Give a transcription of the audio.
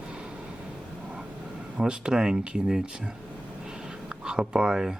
Гостренький, дивіться. Хапає.